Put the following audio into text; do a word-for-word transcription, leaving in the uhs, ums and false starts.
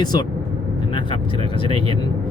สด นะครับที่เราก็จะได้เห็น